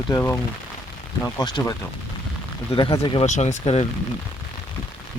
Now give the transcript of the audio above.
এবং কষ্ট পেত। কিন্তু দেখা যাক এবার সংস্কারের।